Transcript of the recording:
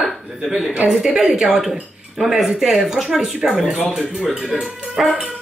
Elles étaient belles les carottes. Elles étaient belles les carottes, ouais. Non mais elles étaient, franchement, elle est super bonne. La soupe. Et tout, elles étaient belles. Ouais.